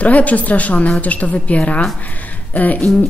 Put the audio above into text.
Trochę przestraszony, chociaż to wypiera. I